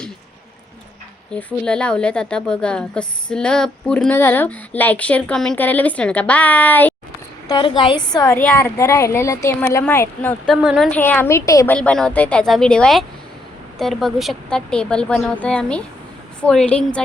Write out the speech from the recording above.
हे फुलं लावलेत. आता बघा कसलं पूर्ण झालं. Like, share, comment करायला विसरू नका. बाय. तर गाईस, सॉरी, अर्धं राहिलेलं ते मला माहीत नव्हतं, म्हणून हे आम्ही टेबल बनवतोय, त्याचा व्हिडिओ आहे. तर बघू शकता, टेबल बनवतोय आम्ही फोल्डिंगचा.